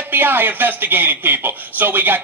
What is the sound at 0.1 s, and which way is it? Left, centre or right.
Speech, right.